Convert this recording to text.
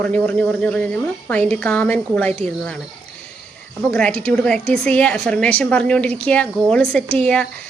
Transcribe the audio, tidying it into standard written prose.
കുറഞ്ഞ് കുറഞ്ഞ് കുറഞ്ഞ് കുറഞ്ഞ് നമ്മൾ mind calm and കൂളായി തീരുന്നതാണ്. അപ്പോൾ ഗ്രാറ്റിറ്റ്യൂഡ് പ്രാക്ടീസ് ചെയ്യുക, അഫർമേഷൻ പറഞ്ഞുകൊണ്ടിരിക്കുക, ഗോൾ സെറ്റ് ചെയ്യുക.